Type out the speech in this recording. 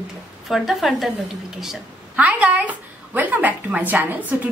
For the further notification. Hi guys, welcome back to my channel. So